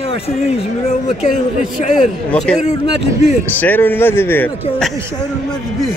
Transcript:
20 جملة وما كاين غير الشعير. الشعير والماء البير. الشعير والماء البير. ما كاين غير الشعير والماء البير.